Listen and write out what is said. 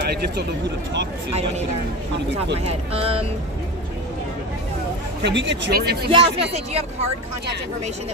I just don't know who to talk to. I don't either. Off the top of my head. Can we get your information? Yeah, I was gonna say, do you have card contact information that